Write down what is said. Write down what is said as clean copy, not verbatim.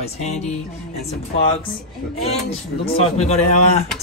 Always handy, and some plugs, and looks like we've got our